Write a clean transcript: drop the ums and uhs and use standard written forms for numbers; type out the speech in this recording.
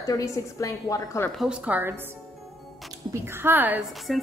36 blank watercolor postcards, because since